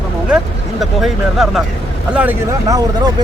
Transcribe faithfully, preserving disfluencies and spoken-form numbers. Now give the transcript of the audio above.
அவங்க இந்த குகை மேல தான் இருந்தாங்க. அல்லாஹ் அழைக்கிறதா நான் ஒரு தடவை.